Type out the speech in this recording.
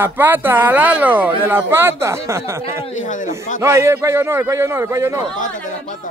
La pata, jalalo, de la pata. Hija de la pata. No, ahí el cuello no, el cuello no, el cuello no.